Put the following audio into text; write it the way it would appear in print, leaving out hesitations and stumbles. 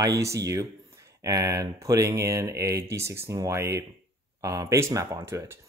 MyECU and putting in a D16Y8 base map onto it.